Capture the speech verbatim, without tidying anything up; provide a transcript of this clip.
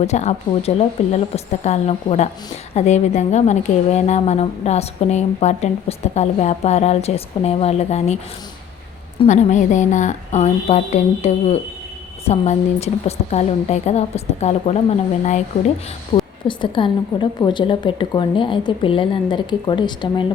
ఆ పూజలో పిల్లల పుస్తకాలను కూడా, అదేవిధంగా మనకి ఏవైనా మనం రాసుకునే ఇంపార్టెంట్ పుస్తకాలు, వ్యాపారాలు చేసుకునే వాళ్ళు కానీ, మనం ఏదైనా ఇంపార్టెంట్ సంబంధించిన పుస్తకాలు ఉంటాయి కదా, ఆ పుస్తకాలు కూడా మనం వినాయకుడి పుస్తకాలను కూడా పూజలో పెట్టుకోండి. అయితే పిల్లలందరికీ కూడా ఇష్టమైన.